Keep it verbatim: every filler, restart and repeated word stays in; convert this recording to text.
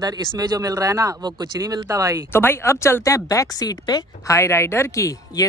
इसमें जो मिल रहा है ना वो कुछ नहीं मिलता भाई। तो भाई अब चलते हैं बैक सीट पे हाई राइडर की। ये।